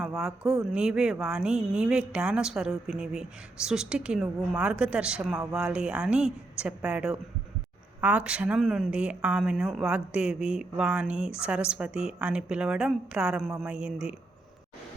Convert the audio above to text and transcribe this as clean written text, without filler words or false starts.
వాక్కు, నీవే వాణి, నీవే జ్ఞాన స్వరూపిణివి. సృష్టికి నువ్వు మార్గదర్శకం అవ్వాలి అని చెప్పాడు. ఆ క్షణం నుండి ఆమెను వాగ్దేవి, వాణి, సరస్వతి అని పిలవడం ప్రారంభమయ్యింది.